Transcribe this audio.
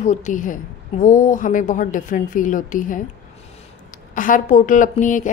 होती है वो हमें बहुत डिफरेंट फील होती है। हर पोर्टल अपनी एक।